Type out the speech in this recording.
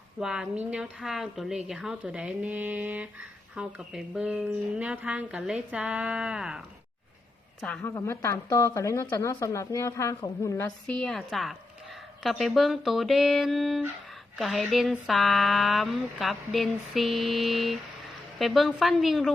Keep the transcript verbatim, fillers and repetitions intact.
ว่ามีแนวทางตัวเลขให้เฮาตัวใดแน่เฮาก็ไปเบิ่งแนวทางกันเลยจ้า จ้าเฮาก็มาตามต่อกันเลยเนาะจ้ะเนาะสำหรับแนวทางของหุ่นรัสเซียจ้ะ ก็ไปเบิ่งตัวเด่นก็ให้เด่นสามกับเด่นสี่ ไปเบิ่งฟันวิ่งรู